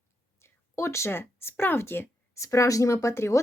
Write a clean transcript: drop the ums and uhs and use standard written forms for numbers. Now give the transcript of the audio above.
Отже, справді, справжніми патріотами.